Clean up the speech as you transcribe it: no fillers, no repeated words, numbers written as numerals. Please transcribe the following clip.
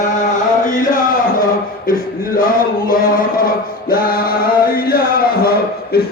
ইলাহা ইল্লাল্লাহ, লা ইলাহা।